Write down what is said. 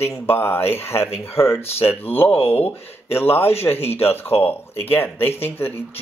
By, having heard, said, Lo, Elijah he doth call. Again, they think that